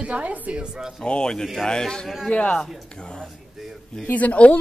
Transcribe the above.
Diocese. Oh, in the diocese. Yeah. God. He's an old.